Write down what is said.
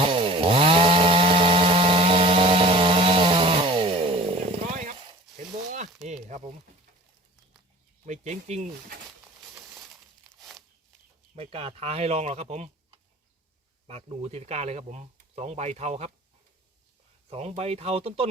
เรียบร้อยครับ เห็นบ่นี่ครับผม ไม่เจ๋งจริง ไม่กล้าท้าให้ลองหรอกครับผม ปากดูที่กล้าเลยครับผมสองใบเทาครับ สองใบเทาต้นๆ